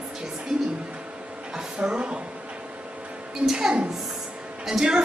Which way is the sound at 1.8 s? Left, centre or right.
Right.